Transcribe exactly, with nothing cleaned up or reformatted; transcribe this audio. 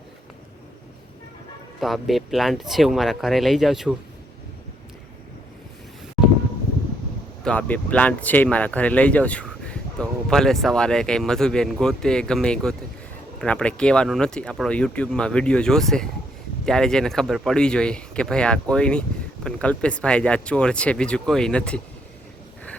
તો આ બે પ્લાન્ટ છે, હું મારા ઘરે લઈ જાઉં છું. તો આ બે પ્લાન્ટ છે એ મારા ઘરે લઈ જાઉં છું. તો ભલે સવારે કંઈ મધુબેન ગોતે, ગમે એ ગોતે, પણ આપણે કહેવાનું નથી. આપણો યુટ્યુબમાં વિડીયો જોશે ત્યારે જ એને ખબર પડવી જોઈએ કે ભાઈ, આ કોઈ નહીં પણ કલ્પેશભાઈ જ આ ચોર છે, બીજું કોઈ નથી.